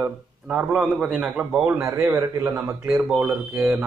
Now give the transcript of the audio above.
நார்மலாக வந்து பார்த்தீங்கன்னாக்கா பவுல் நிறைய வெரைட்டியில் நம்ம கிளியர் பவுல் இருக்குது.